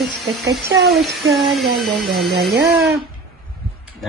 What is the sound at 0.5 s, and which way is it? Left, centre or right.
Speech, centre.